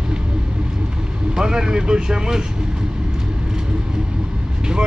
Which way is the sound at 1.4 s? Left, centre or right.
Right.